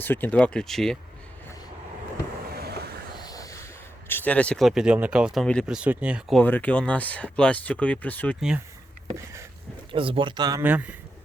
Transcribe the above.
Присутні два ключі. Чотири стеклопідйомника в автомобілі присутні. Коврики у нас пластикові присутні з бортами.